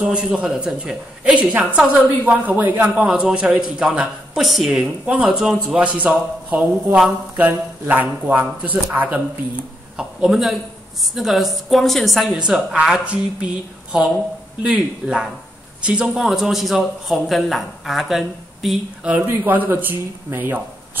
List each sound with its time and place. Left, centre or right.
0.0 s a woman's voice: centre
3.1 s a woman's voice: centre
9.9 s a man's voice: centre
12.3 s a woman's voice: centre
14.6 s a woman's voice: centre
16.1 s a man's voice: centre
19.2 s speech: right